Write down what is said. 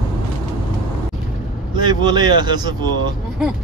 累不累啊，何师傅？